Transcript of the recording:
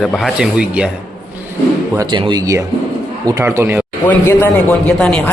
હાચીને હુઈ ગયા હે, હાચીને હુઈ ગયા, ઉઠાડતો નહીં. કોઈને કહેતા નહીં, કોઈને કહેતા નહીં.